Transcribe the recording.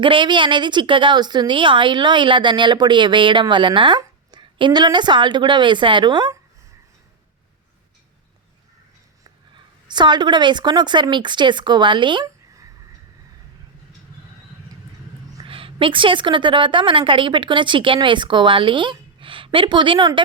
Gravy అనేది చిక్కగా వస్తుంది ఆయిల్లో ఇలా ధనియాల పొడి వేయడం వలన. ఇందులోనే సాల్ట్ కూడా వేశారు. సాల్ట్ కూడా వేసుకొని ఒకసారి మిక్స్ చేసుకోవాలి. మిక్స్ చేసుకున్న తర్వాత మనం కడిగి పెట్టుకున్న చికెన్ వేసుకోవాలి. మీరు పుదీనా ఉంటే